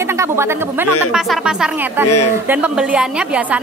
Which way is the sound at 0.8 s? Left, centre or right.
Left.